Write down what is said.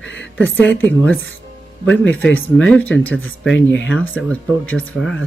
The sad thing was, when we first moved into this brand new house that was built just for us,